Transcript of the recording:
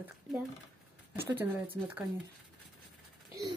Да. А что тебе нравится на ткани?